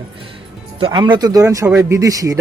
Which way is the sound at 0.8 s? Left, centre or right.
Right.